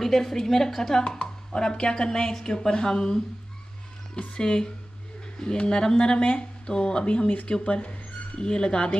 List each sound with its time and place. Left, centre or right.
0.0 s a woman's voice: centre
1.0 s speech: left
4.1 s speech: left
4.4 s speech: centre